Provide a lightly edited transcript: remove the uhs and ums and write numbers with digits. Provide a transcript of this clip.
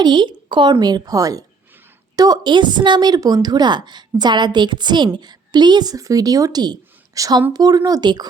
কর্মের ফল। তো এস নামের বন্ধুরা যারা দেখছেন, প্লিজ ভিডিওটি সম্পূর্ণ দেখুন।